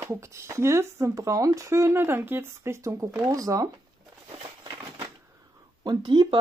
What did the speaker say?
Guckt, hier sind Brauntöne, dann geht es Richtung Rosa. Und die